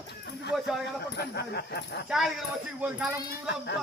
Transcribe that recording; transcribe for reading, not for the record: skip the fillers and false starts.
குஞ்சு போச்சு, அதுக்கான உட்காந்துட்டாரு. சாலிக்கிற வச்சுக்கு போகுது காலை 300 ரூபா.